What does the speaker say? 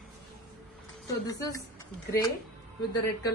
So this is grey with the red color.